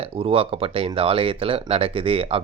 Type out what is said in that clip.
உருவாக்கப்பட்ட இந்த ஆலயத்தில் நடக்குது.